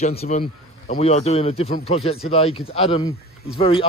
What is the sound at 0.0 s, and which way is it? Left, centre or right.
Speech, centre.